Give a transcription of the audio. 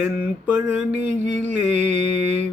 தென்பழனியிலே.